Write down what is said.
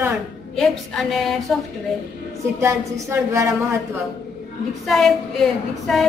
3. Apps અને software. સિદ્ધાંત શિક્ષણ દ્વારા મહત્વ. દીક્ષા એપ.